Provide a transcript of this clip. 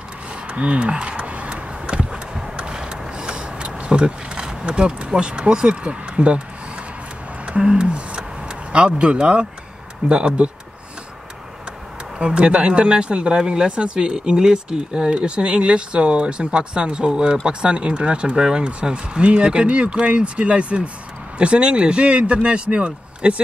Смотри. Это ваша посадка? Да. Абдул, а? Да, Абдул. Это international driving license, английский. It's in English, so it's in Pakistan, so Pakistan international driving license. Не, это не украинский license. It's in English. Где international? It's